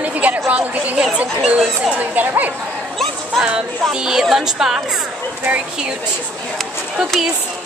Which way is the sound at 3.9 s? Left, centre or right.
Centre.